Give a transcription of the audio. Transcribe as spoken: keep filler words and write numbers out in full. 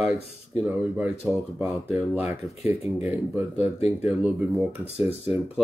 You know, everybody talk about their lack of kicking game, but I think they're a little bit more consistent.